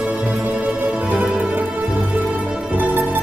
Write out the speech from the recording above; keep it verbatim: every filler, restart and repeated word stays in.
(no speech)